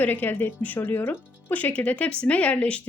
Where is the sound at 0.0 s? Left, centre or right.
Left.